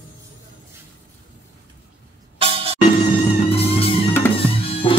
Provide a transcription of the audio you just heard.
(no speech)